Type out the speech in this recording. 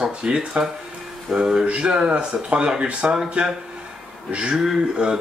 Centilitres, jus d'ananas 3,5, jus